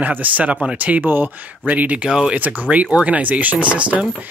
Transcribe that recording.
I have this set up on a table, ready to go. It's a great organization system.